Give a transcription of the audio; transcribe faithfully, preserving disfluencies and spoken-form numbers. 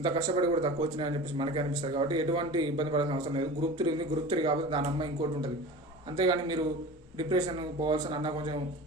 ఇంత కష్టపడి కూడా తక్కువ వచ్చినాయని చెప్పేసి మనకే అనిపిస్తుంది. కాబట్టి ఎటువంటి ఇబ్బంది పడాల్సిన అవసరం లేదు. గ్రూప్ త్రీ ఉంది, గ్రూప్ త్రీ కాబట్టి దాని అమ్మ ఇంకోటి ఉంటుంది. అంతేగాని మీరు డిప్రెషన్ పోవాల్సిన అన్న కొంచెం.